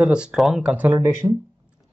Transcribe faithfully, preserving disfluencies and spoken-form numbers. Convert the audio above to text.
A strong consolidation.